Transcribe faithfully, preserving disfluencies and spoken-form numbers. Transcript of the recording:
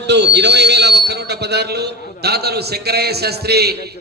ఇరవై వేల ఒక్క నూట పదహారులు. దాతలు శంకరయ్య శాస్త్రి.